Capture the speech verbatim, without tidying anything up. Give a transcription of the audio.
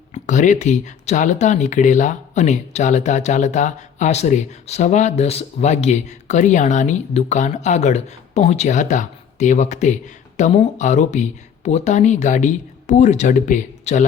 ઘરેથી ચાલતા નીકળેલા અને ચાલતા ચાલતા આશરે સવા દસ વાગ્યે કરિયાણાની દુકાન આગળ પહોંચ્યા હતા. તે વખતે તમો આરોપી પોતાની ગાડી પૂર ઝડપે ચલા.